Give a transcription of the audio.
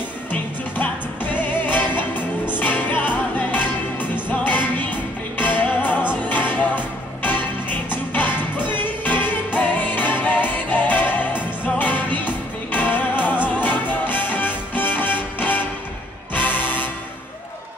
Ain't too proud to beg, sweet darling, please don't leave me, girl. Ain't too proud to plead, baby, baby, please don't leave me, girl.